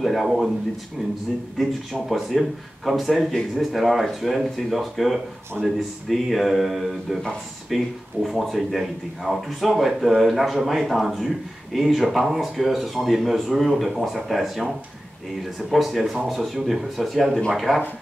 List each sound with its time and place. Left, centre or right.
0.0 s speech: centre
2.0 s speech: centre
5.6 s speech: right
6.0 s speech: centre
15.7 s speech: centre